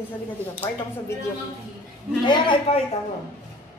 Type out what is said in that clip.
Halika dito. Pakita mo sa video. Kaya nga, ipakita mo.